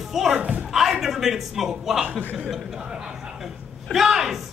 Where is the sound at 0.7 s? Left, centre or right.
Centre.